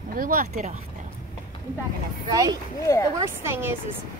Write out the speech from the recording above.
We washed it off though. Right? Yeah. The worst thing is